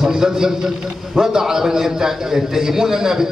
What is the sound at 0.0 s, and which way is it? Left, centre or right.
A man's voice, centre.